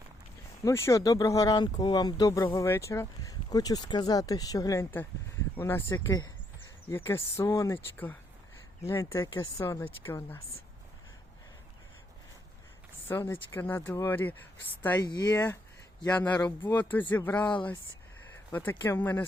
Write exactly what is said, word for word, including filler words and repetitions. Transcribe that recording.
Ну що, доброго ранку вам, доброго вечора. Хочу сказати, що гляньте, у нас яке, яке сонечко. Гляньте, яке сонечко у нас. Сонечко на дворі встає, я на роботу зібралась. Отаке в мене.